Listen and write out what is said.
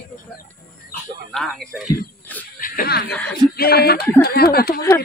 Nangis saya.